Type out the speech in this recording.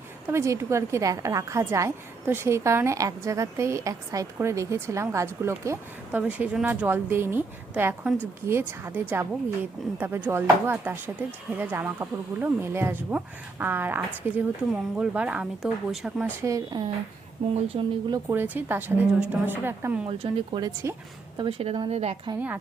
তবে যেটুকু আর কি রাখা যায়, তো সেই কারণে এক জায়গাতেই এক সাইড করে রেখেছিলাম গাছগুলোকে, তবে সেই জন্য আর জল দেইনি। তো এখন গিয়ে ছাদে যাব, গিয়ে তারপরে জল দেবো আর তার সাথে ভেজা জামা কাপড়গুলো মেলে আসবো। আর আজকে যেহেতু মঙ্গলবার, আমি তো বৈশাখ মাসের মঙ্গলচণ্ডীগুলো করেছি, তার সাথে জ্যৈষ্ঠ মাসেরও একটা মঙ্গলচণ্ডী করেছি, তবে সেটা তোমাদের দেখায়নি।